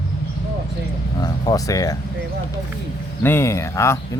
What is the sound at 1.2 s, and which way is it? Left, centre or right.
Speech, centre.